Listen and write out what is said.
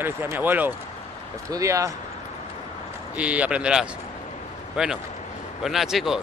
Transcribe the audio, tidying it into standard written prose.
Lo decía mi abuelo, estudia y aprenderás. Bueno, pues nada, chicos.